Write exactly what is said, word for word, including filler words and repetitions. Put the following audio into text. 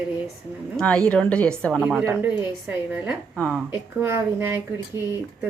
చేస్తున్నాను. ఆ, ఈ రెండు చేస్తావు అన్నమాట. ఇవి రెండు చేస్తా ఇవాళ. ఆ, ఎక్కువ వినాయకుడికి.